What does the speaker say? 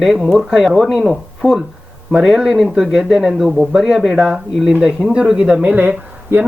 ಮೂರ್ಖ ಯಾರೋ ನೀನು, ಫೂಲ್. ಮರೆಯಲ್ಲಿ ನಿಂತು ಗೆದ್ದೆನೆಂದು ಬೊಬ್ಬರಿಯಬೇಡ. ಇಲ್ಲಿಂದ ಹಿಂದಿರುಗಿದ ಮೇಲೆ.